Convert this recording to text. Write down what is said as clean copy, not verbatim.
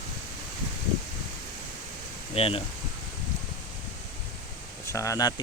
Ayan o. Saka natin.